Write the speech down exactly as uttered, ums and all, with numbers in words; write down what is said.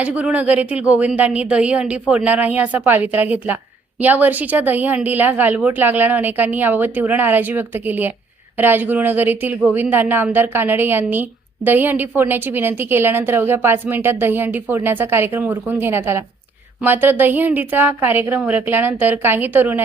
राजगुरुनगर येथील गोविंदांनी दहीहंडी फोडणार नाही असा पावित्रा घेतला. या वर्षीच्या दहीहंडीला गालबोट लागल्यानं अनेकांनी याबाबत तीव्र नाराजी व्यक्त केली आहे. राजगुरुनगर येथील गोविंदांना आमदार कानडे यांनी दहीहंडी फोडण्याची विनंती केल्यानंतर अवघ्या पाच मिनिटात दहीहंडी फोडण्याचा कार्यक्रम उरकून घेण्यात आला. मात्र दहीहंडीचा कार्यक्रम उरकल्यानंतर काही तरुणांनी.